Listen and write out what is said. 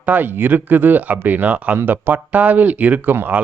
இருக்குது அப்படின்னா அந்த பட்டாவில் இருக்கும்.